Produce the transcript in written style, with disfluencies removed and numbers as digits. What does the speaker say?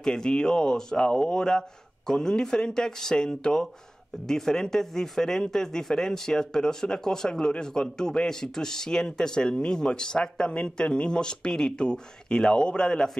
Que Dios ahora, con un diferente acento, diferentes diferencias, pero es una cosa gloriosa cuando tú ves y tú sientes el mismo, exactamente el mismo espíritu y la obra de la